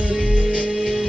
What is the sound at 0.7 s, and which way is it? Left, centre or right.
Music, centre.